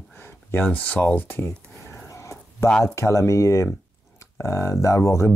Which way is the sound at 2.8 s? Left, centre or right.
Left.